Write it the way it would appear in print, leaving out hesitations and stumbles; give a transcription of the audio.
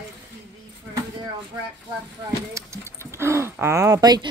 TV for there on Black Friday. Oh, but